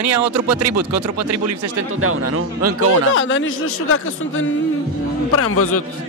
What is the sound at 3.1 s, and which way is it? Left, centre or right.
A man's voice, left.